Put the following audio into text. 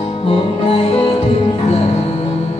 Hôm nay thức dậy.